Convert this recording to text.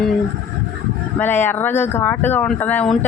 మళ్ళీ ఎర్రగా ఘాటుగా ఉంటుంది. ఉంటే.